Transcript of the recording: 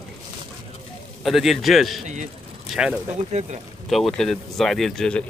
هذا ديال الدجاج. شحال هذا؟ هو 3 دراهم. حتى هو 3 الزرع ديال الدجاج.